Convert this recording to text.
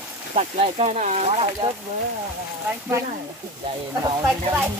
Sạch lại cái nào.